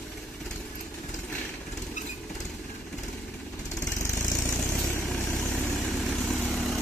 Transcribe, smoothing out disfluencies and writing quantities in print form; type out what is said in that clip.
(no speech)